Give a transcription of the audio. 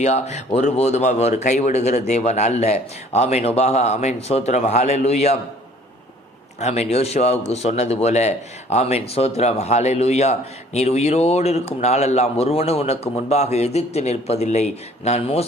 ஒருபோதும் அவர் கைவிடுகிற தேவன் அல்ல. ஆமென். உபாகா ஆமென் சோத்திரம் ஹல்லேலூயா. ஆமென். யோசுவாவுக்கு சொன்னது போல ஆமென் சோத்திரம் ஹல்லேலூயா. நீர் உயிரோடு இருக்கும் நாளெல்லாம் ஒருவனும் உனக்கு முன்பாக எதிர்த்து நிற்பதில்லை. நான்.